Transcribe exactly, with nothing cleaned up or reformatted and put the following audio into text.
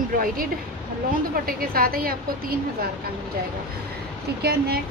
Embroidered long दुपट्टे के साथ है, ये आपको तीन हज़ार का मिल जाएगा, ठीक है। नेक्स्ट।